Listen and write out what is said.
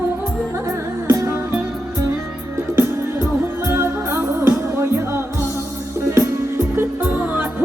มา มาเว้าหยอก คืออด